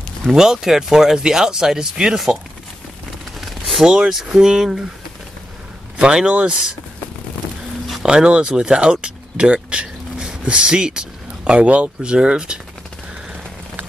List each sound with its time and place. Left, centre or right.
0.3 s speech: centre
3.3 s a sound: centre
3.8 s speech: centre
5.9 s speech: centre
8.0 s speech: centre